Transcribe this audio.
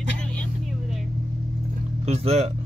Anthony over there. Who's that?